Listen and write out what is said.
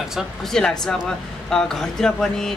खुसी लाग्छ। अब घरतिर पनि।